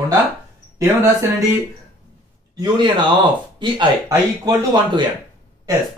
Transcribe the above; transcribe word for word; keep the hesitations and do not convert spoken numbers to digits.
ఏమని రాశానండి? Union of E I, I equal to one to n. Yes.